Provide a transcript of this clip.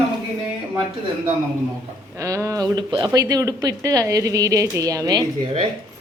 നമുക്കിനി മറ്റത് എന്താ നമുക്ക് നോക്കാം. ആ ഉടുപ്പ്. അപ്പൊ ഇത് ഉടുപ്പിട്ട് ഒരു വീഡിയോ ചെയ്യാമേ. ചെയ്യാവേ.